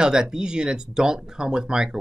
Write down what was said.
That these units don't come with microwave.